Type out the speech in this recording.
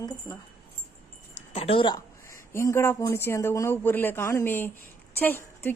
எங்கே போனா தடோரா, எங்கடா போணுச்சு அந்த உணவுப் பொருளை காணுமே. சே, தூக்கி.